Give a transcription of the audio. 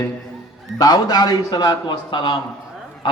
দাউদ আলাইহিস সালাতু ওয়াস সালাম।